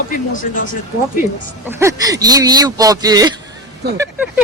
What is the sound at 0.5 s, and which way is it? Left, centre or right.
Speech, left.